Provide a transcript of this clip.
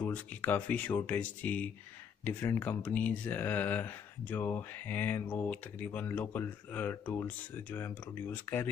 Tools की काफ़ी shortage थी। डिफरेंट कंपनीज़ जो हैं वो तकरीबन लोकल टूल्स जो हैं प्रोड्यूस कर।